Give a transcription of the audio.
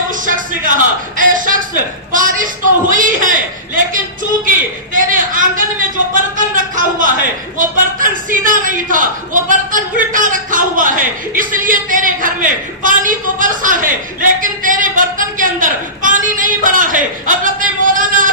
उस शख्स से कहा, ऐ शख्स, बारिश तो हुई है, लेकिन चूंकि तेरे आंगन में जो बर्तन रखा हुआ है वो बर्तन सीधा नहीं था, वो बर्तन उल्टा रखा हुआ है, इसलिए तेरे घर में पानी तो बरसा है लेकिन तेरे बर्तन के अंदर पानी नहीं भरा है। हज़रत मौलाना।